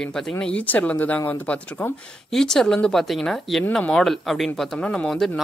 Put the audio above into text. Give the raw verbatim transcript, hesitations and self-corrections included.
பார்த்தீங்கன்னா ஈச்சர்லேருந்து தாங்க வந்து பார்த்துட்ருக்கோம். ஈச்சர்லேருந்து பார்த்தீங்கன்னா என்ன மாடல் அப்படின்னு பார்த்தோம்னா நம்ம வந்து.